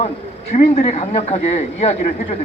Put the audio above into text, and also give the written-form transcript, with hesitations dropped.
주민들이 강력하게 이야기를 해줘야 됩니다.